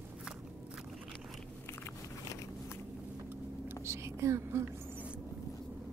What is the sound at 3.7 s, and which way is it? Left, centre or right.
Whispering, right.